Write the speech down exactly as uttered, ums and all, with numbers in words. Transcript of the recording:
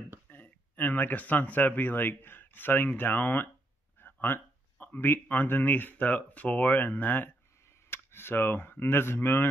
And like a sunset be like setting down on be underneath the floor and that. So and there's the moon.